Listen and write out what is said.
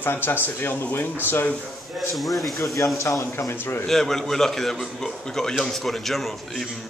Fantastically on the wing, so some really good young talent coming through. Yeah, we're lucky that we've got a young squad in general, even.